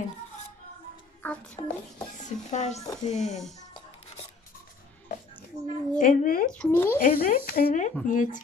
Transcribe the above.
60. Süpersin. Evet. 70. Evet.